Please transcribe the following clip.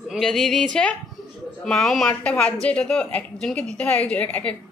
দিয়ে দিয়েছে, মাও মারটা ভাজছে। এটা তো একজনকে দিতে হয়, এক এক।